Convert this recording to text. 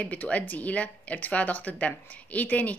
بتؤدي إلى ارتفاع ضغط الدم. إيه تاني؟